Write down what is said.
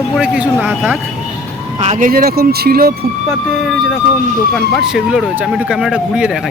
উপরে কিছু না থাক, আগে যেরকম ছিল ফুটপাতের যেরকম দোকানপাট সেগুলো রয়েছে। আমি একটু ক্যামেরাটা ঘুরিয়ে দেখাই।